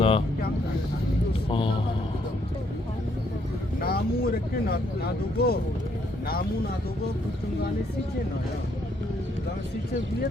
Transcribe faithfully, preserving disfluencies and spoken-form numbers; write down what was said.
어. 나무 이렇게 놔- 놔두고 나무 놔두고 그 중간에 시체 넣어요. 그다음에 시체 위에.